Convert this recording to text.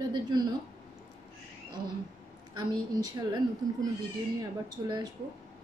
আপনাদের জন্য আমি ইনশাল্লাহ নতুন কোনো ভিডিও নিয়ে আবার চলে আসবো।